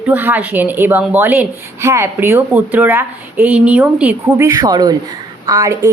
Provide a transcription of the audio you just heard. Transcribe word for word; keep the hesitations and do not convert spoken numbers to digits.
একটু হাসেন এবং বলেন, হ্যাঁ প্রিয় পুত্ররা, এই নিয়মটি খুবই সরল। আর।